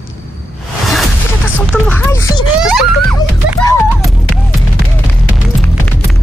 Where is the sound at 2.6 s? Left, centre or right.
Centre.